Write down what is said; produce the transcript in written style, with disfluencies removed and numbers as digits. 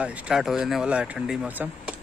Start हो जाने वाला है ठंडी मौसम।